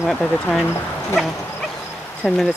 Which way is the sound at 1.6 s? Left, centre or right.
Centre.